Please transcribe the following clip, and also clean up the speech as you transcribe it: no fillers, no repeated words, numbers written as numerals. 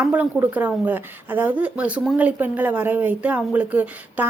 தாம்பூலம் கொடுக்குறவங்க, அதாவது சுமங்கலி பெண்களை வர வைத்து அவங்களுக்கு.